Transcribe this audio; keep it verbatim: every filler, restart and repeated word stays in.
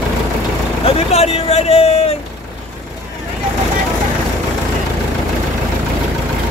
Everybody ready?